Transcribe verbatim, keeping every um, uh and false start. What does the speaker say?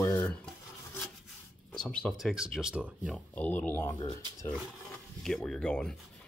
Where some stuff takes just a, you know, a little longer to get where you're going.